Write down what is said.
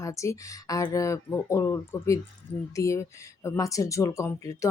ভাজি আর ওলকপি দিয়ে মাছের ঝোল কমপ্লিট। তো।